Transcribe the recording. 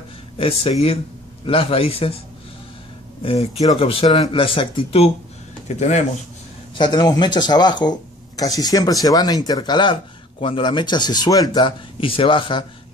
Es seguir las raíces. Quiero que observen la exactitud que tenemos. Ya tenemos mechas abajo, casi siempre se van a intercalar cuando la mecha se suelta y se baja.